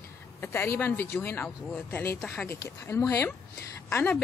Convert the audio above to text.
تقريبا فيديوهين أو 3 حاجة كده. المهم أنا.